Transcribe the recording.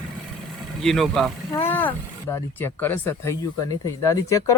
ઘીનો ભાવ. હા. દાદી ચેક કરે છે, થઈ ગયું કે નહીં થઈ. દાદી ચેક કરો.